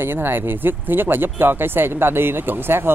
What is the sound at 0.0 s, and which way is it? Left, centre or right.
Speech, right.